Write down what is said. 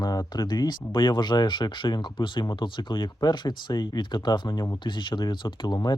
На 3200, бо я вважаю, що якщо він купив свій мотоцикл як перший цей, відкатав на ньому 1900 км.